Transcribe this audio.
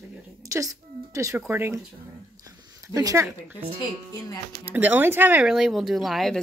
Just recording. Oh, just recording. Videotaping. There's tape in that camera. The only time I really will do live is.